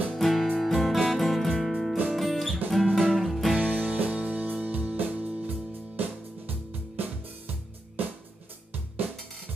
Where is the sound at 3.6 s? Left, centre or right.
Right.